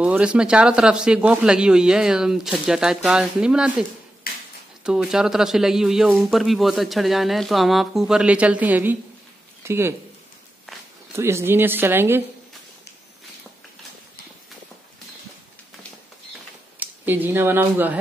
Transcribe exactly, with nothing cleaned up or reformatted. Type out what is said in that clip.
और इसमें चारों तरफ से गोख लगी हुई है, छज्जा टाइप का नहीं बनाते, तो चारों तरफ से लगी हुई है। ऊपर भी बहुत अच्छा डिजाइन है, तो हम आपको ऊपर ले चलते हैं अभी, ठीक है। तो इस जीने से चलाएंगे, ये जीना बना हुआ है।